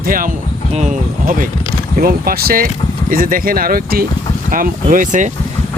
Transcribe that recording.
আম হবে। এবং পাশে এই যে দেখেন আরও একটি আম রয়েছে।